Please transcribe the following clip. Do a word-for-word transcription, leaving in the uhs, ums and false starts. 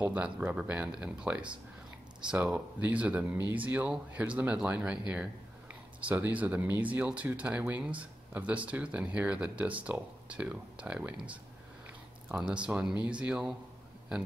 Hold that rubber band in place. So these are the mesial, here's the midline right here. So these are the mesial two tie wings of this tooth, and here are the distal two tie wings. On this one, mesial and